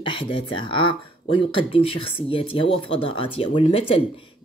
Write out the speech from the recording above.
أحداثها ويقدم شخصياتها وفضاءاتها. والمثل.